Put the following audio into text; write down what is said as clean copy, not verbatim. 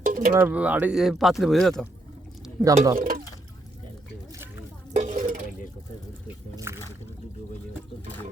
আমরা আড়ি পাতলে বুঝে যেত গামলা।